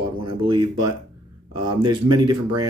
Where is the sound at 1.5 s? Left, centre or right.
Centre.